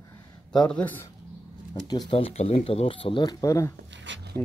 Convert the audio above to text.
Tardes. Aquí está el calentador solar para un